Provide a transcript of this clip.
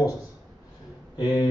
Cosas.